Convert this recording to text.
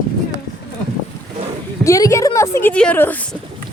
Geri geri nasıl gidiyoruz?